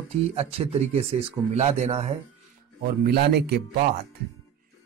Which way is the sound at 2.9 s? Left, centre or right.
Right.